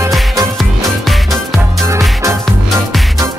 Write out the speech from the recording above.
(no speech)